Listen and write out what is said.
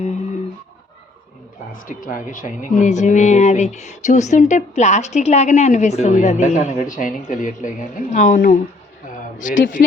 Plastic లాగే shining. నిజమే, అది చూస్తుంటే ప్లాస్టిక్ లాగానే అనిపిస్తుంది అది. ఎండాకాలం కాబట్టి షైనింగ్ తెలియట్లే కానీ. అవును. వేరే. స్టిఫ్.